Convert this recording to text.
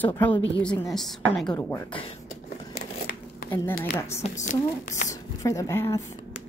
So I'll probably be using this when I go to work. And then I got some salts for the bath.